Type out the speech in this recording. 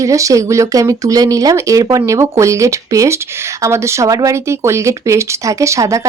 সেগুলোকে আমি তুলে নিলাম। এরপর নেব কোলগেট পেস্ট। আমাদের সবার বাড়িতেই কোলগেট পেস্ট থাকে, সাদা।